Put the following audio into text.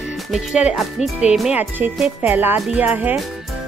Mixture अपनी tray में अच्छे से फैला दिया है।